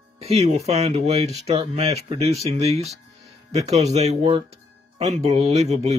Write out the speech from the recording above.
He will find a way to start mass producing these because they worked unbelievably